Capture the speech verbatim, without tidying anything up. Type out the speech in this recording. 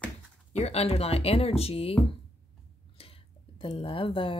Your underlying energy, the Lover.